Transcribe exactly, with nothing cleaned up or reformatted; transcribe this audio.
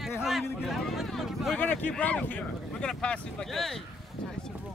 We're gonna keep running here. We're gonna pass it like this.